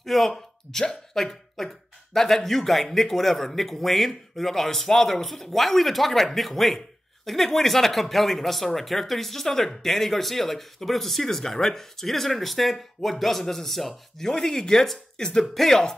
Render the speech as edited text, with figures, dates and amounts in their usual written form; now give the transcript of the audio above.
You know, like that new guy, Nick whatever, Nick Wayne. Like, oh, his father was. Why are we even talking about Nick Wayne? Like, Nick Wayne is not a compelling wrestler or a character. He's just another Danny Garcia. Like, nobody wants to see this guy, right? So he doesn't understand what does and doesn't sell. The only thing he gets is the payoff.